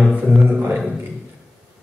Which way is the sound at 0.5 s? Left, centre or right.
Centre.